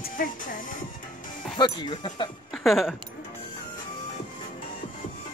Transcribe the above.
Titanic. Fuck you.